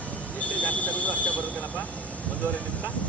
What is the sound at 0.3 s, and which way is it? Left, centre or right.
Vehicle, left.